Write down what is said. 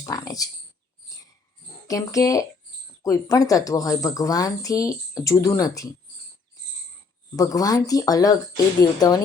પામે છે. કેમ કે કોઈ પણ તત્વ હોય, ભગવાનથી જુદું નથી. ભગવાનથી અલગ એ દેવતાઓની.